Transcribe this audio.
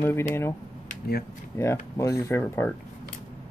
Movie, Daniel? Yeah. Yeah. What was your favorite part?